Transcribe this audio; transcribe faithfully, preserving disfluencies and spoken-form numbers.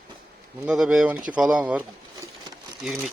Bunda da B on iki falan var. yirmi.